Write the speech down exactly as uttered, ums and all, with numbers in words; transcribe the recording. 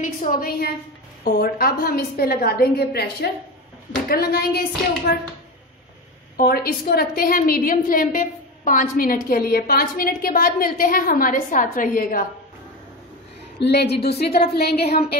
Mix हो गई हैं और अब हम इस पे लगा देंगे प्रेशर, ढक्कन लगाएंगे इसके ऊपर और इसको रखते हैं मीडियम फ्लेम पे पाँच मिनट के लिए। पाँच मिनट के बाद मिलते हैं, हमारे साथ रहिएगा। ले जी, दूसरी तरफ लेंगे हम।